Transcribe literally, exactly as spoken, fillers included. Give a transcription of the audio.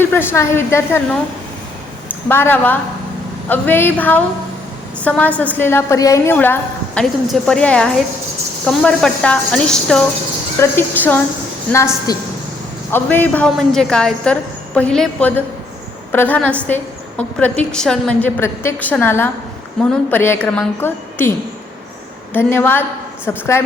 प्रश्न आहे विद्यार्थ्यांनो बारावा, अव्ययीभाव समास असलेला पर्याय निवडा आणि तुमचे पर्याय आहेत कंबरपट्टा, अनिष्ट, प्रतिक्षण, नास्तिक. अव्ययीभाव म्हणजे काय, तर पहिले पद प्रधान असते, मग प्रतिक्षण म्हणजे प्रत्येक क्षणाला, म्हणून पर्याय क्रमांक तीन. धन्यवाद. सबस्क्राईब.